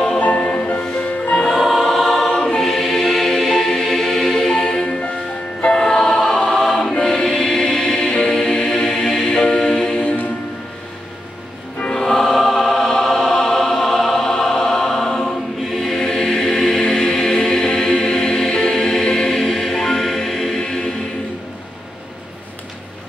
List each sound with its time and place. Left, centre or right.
0.2 s music: left
1.1 s choir: left
1.5 s choir: centre
2.6 s choir: centre
4.5 s music: centre
6.5 s choir: centre
10.0 s music: left
11.9 s choir: centre